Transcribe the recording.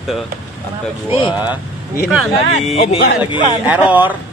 Tuh, tante gua. Ini lagi Oh, bukan. Lagi error.